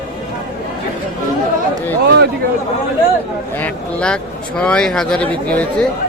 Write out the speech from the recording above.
1,06,000-এ বিক্রি হয়েছে।